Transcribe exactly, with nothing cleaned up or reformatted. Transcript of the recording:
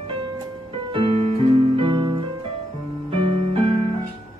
(no speech)